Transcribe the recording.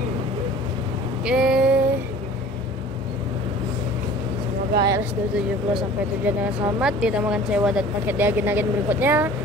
Oke. Semoga ALS 270 sampai tujuan dengan selamat, tidak makan sewa dan paket di agen-agen berikutnya.